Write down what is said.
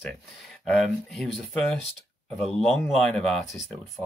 He was the first of a long line of artists that would follow.